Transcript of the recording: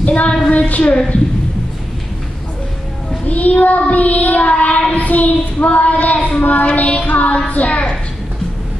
And I'm Richard. We will be your MCs for this morning concert.